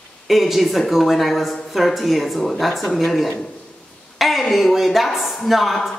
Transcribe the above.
Ages ago when I was 30 years old. That's a million. Anyway, that's not